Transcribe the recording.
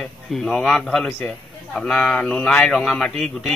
নগাঁৱত ভাল হৈছে, আপোনাৰ নোনাই, ৰঙামাটি গোটেই।